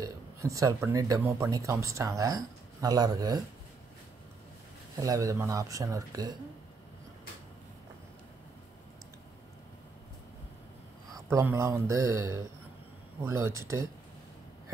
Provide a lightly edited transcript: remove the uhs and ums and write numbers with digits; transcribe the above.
Install பண்ணி demo பண்ணி காமிச்சிட்டாங்க. நல்லாயிருக்கு, எல்லா விதமான ஆப்ஷனும் இருக்குது. அப்பளம்லாம் வந்து உள்ளே வச்சுட்டு.